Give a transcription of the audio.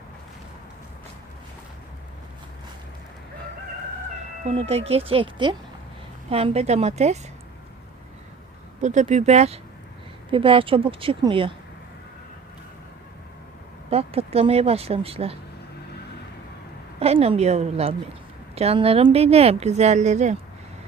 Bunu da geç ektim. Pembe domates. Bu da biber. Biber çabuk çıkmıyor. Bak pıtlamaya başlamışlar. Aynen yavrular benim. Canlarım benim, güzellerim.